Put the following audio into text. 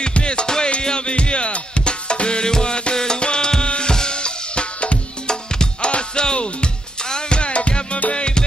Miss Quay over here. 31, 31. Also, all right, got my main.